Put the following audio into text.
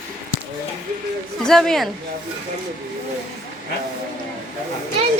जा वियान.